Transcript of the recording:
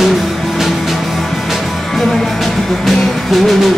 Dove la casi contento.